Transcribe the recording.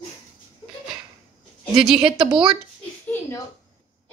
Did you hit the board? No.